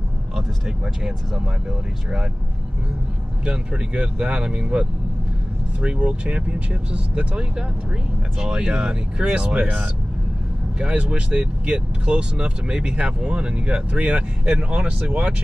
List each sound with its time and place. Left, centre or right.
0.7 s speech: centre
3.4 s speech: right
10.8 s speech: right